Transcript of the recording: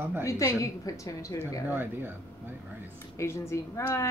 I'm not You'd think you could put two and two together. I have no idea. White rice. Asians eat rice.